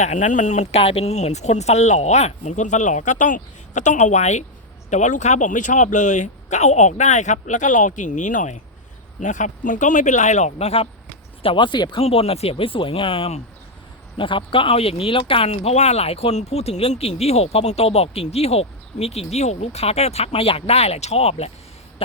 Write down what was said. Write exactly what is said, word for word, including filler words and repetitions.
อันนั้นมันมันกลายเป็นเหมือนคนฟันหลออ่ะเหมือนคนฟันหลอก็ต้องก็ต้องเอาไว้ แต่ว่าลูกค้าบอกไม่ชอบเลย ก็เอาออกได้ครับ แล้วก็รอกิ่งนี้หน่อย นะครับ มันก็ไม่เป็นไรหรอกนะครับ แต่ว่าเสียบข้างบนนะเสียบไว้สวยงาม นะครับ ก็เอาอย่างนี้แล้วกัน เพราะว่าหลายคนพูดถึงเรื่องกิ่งที่หกพอบางโตบอกกิ่งที่หกมีกิ่งที่หกลูกค้าก็จะทักมาอยากได้แหละชอบแหละ